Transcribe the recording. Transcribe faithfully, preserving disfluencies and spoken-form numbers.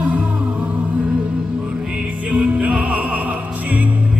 Rigio.